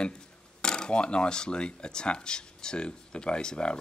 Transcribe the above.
Quite nicely attached to the base of our